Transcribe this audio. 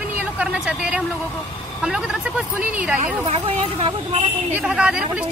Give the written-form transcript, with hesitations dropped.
नहीं ये लोग करना चाहते रहे हम लोगों को, हम लोग की तरफ से कोई सुन ही नहीं रहा। ये लोग भागो यहाँ से, भागो, तुम्हारा कोई ये भगा दे रहे पुलिस।